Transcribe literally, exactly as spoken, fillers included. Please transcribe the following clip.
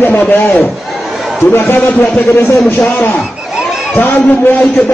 Mambo yao. Tunataka tuwatengenezee mshahara tangu Mwai.